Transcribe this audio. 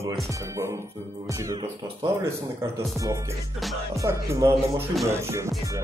Дольше, как бы, ну, учитывая то, что останавливается на каждой остановке. А так на машине вообще прям.